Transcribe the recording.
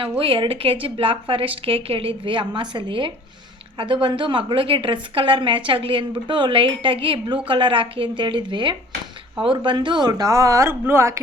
ನಾವು 2 KG black forest cake ಹೇಳಿದ್ವಿ ಅಮ್ಮಾಸಲ್ಲಿ. ಅದು ಬಂದು ಮಗಳಿಗೆ dress colour match ಆಗಲಿ ಅಂದ್ಬಿಟ್ಟು ಲೈಟಾಗಿ ಬ್ಲೂ ಕಲರ್ ಹಾಕಿ ಅಂತ ಹೇಳಿದ್ವಿ. ಅವ್ರು ಬಂದು ಡಾರ್ಕ್ ಬ್ಲೂ ಹಾಕಿ.